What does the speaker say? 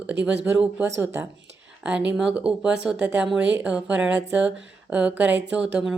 दिवसभर उपवास होता आणि मग उपवास होता त्यामुळे फराळाचं करायचं होतं म्हणून.